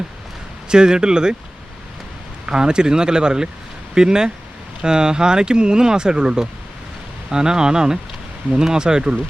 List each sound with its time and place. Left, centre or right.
0.7 s speech: centre
2.5 s speech: centre